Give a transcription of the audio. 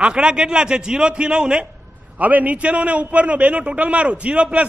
આંકડા કેટલા છે? 0 થી 9 ને? હવે નીચેનો ને ઉપરનો બેનો ટોટલ મારો. 0 પ્લસ.